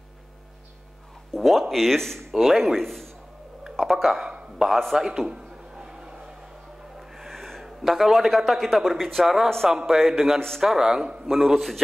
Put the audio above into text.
What is language? Apakah bahasa itu? Nah, kalau ada kata kita berbicara sampai dengan sekarang, menurut sejarah.